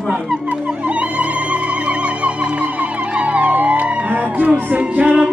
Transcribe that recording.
Atuuse mukyala.